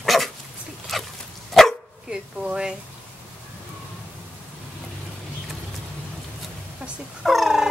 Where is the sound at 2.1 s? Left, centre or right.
Centre.